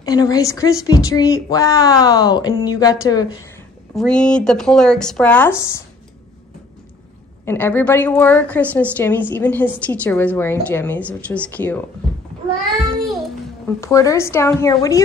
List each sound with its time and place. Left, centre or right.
0.0 s a woman's voice: centre
3.9 s speech: centre
7.4 s a woman's voice: centre
13.7 s a woman's voice: centre